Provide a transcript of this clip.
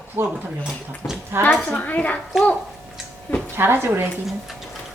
국어를 못하면 영어 못하고. 잘하지. 나도 하라고. 잘하지 우리 애기는.